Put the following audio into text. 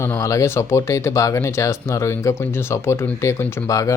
అలాగే సపోర్ట్ అయితే బాగానే చేస్తున్నారు. ఇంకా కొంచెం సపోర్ట్ ఉంటే కొంచెం బాగా.